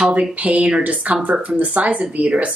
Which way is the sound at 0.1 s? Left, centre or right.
Right.